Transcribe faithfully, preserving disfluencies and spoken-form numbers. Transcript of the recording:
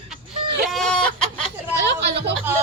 Ano, akala ko.